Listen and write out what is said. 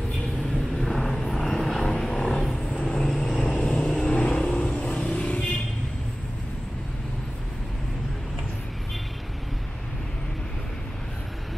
(no speech)